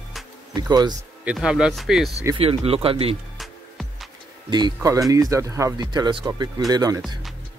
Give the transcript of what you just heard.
Because it have that space. If you look at the colonies that have the telescopic lid on it,